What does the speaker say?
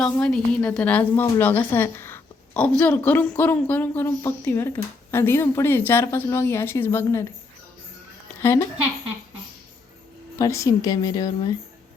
व्लॉगमध्ये ही ना तर आज मग व्लॉग असा ऑब्झर्व करून करून करून करून बघते बरं का. आणि इथून पुढे 4-5 व्लॉग ही अशीच बघणार आहे ना. पडशीन कॅमेऱ्यावर मग.